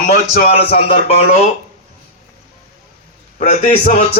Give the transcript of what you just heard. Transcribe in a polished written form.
బ్రహ్మోత్సవాల సందర్భంలో ప్రతి సంవత్సరం.